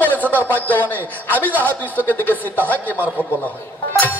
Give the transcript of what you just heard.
বলেছে তার পাক জবানে, আমি যাহা দুই চোখে দেখেছি তাহাকে মারফত বলা হয়।